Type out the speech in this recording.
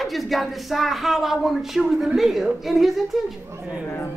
I just got to decide how I want to choose to live in his intention.